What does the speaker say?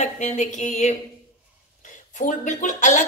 लगते हैं। देखिए ये फूल बिल्कुल अलग।